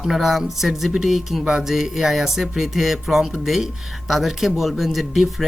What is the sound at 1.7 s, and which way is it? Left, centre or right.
Speech, centre.